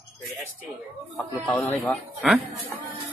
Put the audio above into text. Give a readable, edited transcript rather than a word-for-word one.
Dari SD. 40 tahun kali, Pak. Hah?